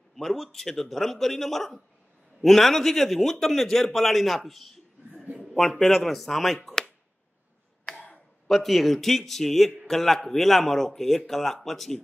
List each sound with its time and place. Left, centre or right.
0.1 s a man's voice: centre
7.9 s tick-tock: left
8.5 s a man's voice: centre